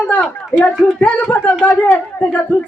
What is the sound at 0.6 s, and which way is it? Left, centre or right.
Speech, left.